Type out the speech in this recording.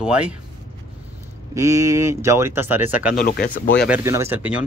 Hay. Y ya ahorita estaré sacando lo que es. Voy a ver de una vez el piñón.